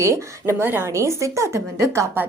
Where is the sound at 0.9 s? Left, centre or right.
Right.